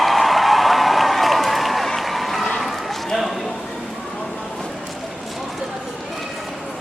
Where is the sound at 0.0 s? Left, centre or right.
Centre.